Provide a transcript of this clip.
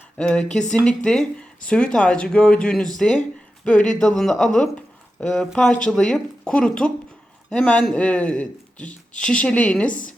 Kesinlikle söğüt ağacı gördüğünüzde böyle dalını alıp parçalayıp kurutup hemen şişeleyiniz.